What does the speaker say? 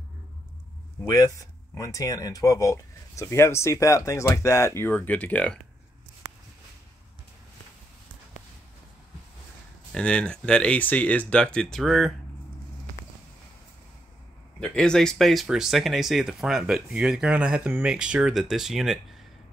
with 110 and 12 volt. So if you have a CPAP, things like that, you are good to go. And then that AC is ducted through. There is a space for a second AC at the front, but you're going to have to make sure that this unit